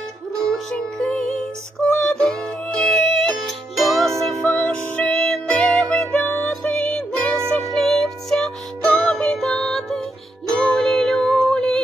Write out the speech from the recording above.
Рученьки склади, Йосифа ще не видати, несе хлібця тобі дати, люлі, люлі.